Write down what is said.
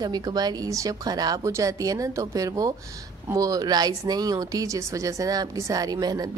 कभी कभार ईस्ट जब ख़राब हो जाती है ना तो फिर वो राइज़ नहीं होती, जिस वजह से ना आपकी सारी मेहनत।